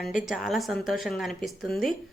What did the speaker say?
అండి, చాలా సంతోషంగా అనిపిస్తుంది.